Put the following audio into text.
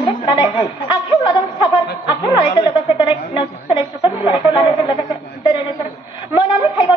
लानाय आखायाव लादों साफार, आखायाव लानायजों लोगोसे दिनै नोंसोर दिनै सुखुर मोसानायखौ लानायजों लोगोसे दिनै नोंसोर मोनानि।